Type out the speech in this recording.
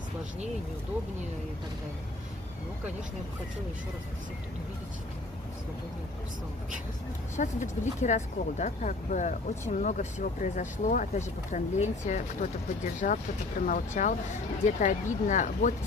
Сложнее, неудобнее и так далее. Ну, конечно, я бы хотела еще раз всех тут увидеть в свободной обстановке. Сейчас идет великий раскол, да, как бы очень много всего произошло, опять же, по френд-ленте, кто-то поддержал, кто-то промолчал, где-то обидно. Вот.